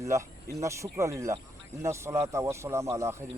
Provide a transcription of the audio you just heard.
ইন্না শুকরা লিল্লাহ, ইন্না সালাতা ওয়াসসালামু আলা খাইরিল।